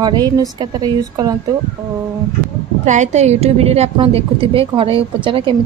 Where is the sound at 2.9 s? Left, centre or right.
Right.